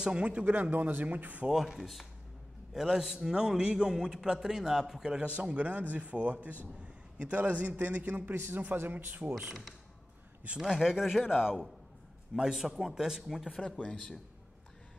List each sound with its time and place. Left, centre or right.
0.0 s a man's voice: right
0.5 s speech: right
1.5 s a man's voice: centre
5.2 s a man's voice: right
8.4 s a man's voice: right
10.6 s a man's voice: centre
13.5 s a man's voice: centre